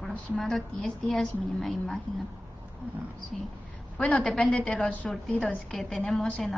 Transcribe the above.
Aproximado 10 días, me imagino. Sí. Bueno, depende de los surtidos que tenemos en.